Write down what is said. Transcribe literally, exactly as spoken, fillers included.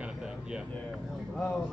Kind of thing. Yeah. Yeah. Oh.